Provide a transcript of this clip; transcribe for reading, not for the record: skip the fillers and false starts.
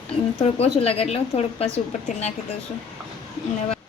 થોડુંક ઓછું લાગે એટલે થોડુંક પાછું ઉપરથી નાખી દઉં છું. અને.